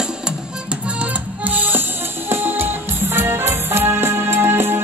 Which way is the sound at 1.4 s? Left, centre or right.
Right.